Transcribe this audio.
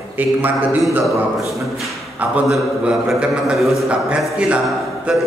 एक मार्क देऊन जातो हा प्रश्न. आपण जर प्रकरणाचा व्यवस्थित अभ्यास केला तर.